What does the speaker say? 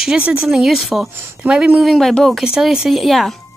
She just said something useful. They might be moving by boat. Castelia said, yeah.